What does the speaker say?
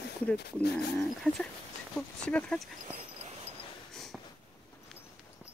그랬구나. 가자. 집에 가자.